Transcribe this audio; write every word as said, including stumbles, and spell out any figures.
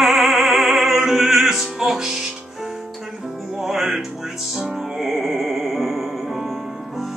Is hushed and white with snow.